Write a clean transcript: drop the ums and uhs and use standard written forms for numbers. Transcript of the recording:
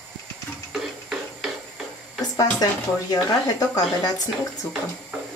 Կսպասենք, որ եռա, հետո կավելացնենք ձուկը։